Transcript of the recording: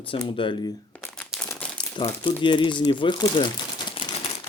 Це модель є. Так, тут є різні виходи.